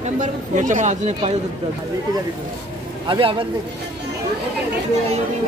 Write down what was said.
Number. याच्यामुळे अजून एक पाहिजे होतं. अभी आपण.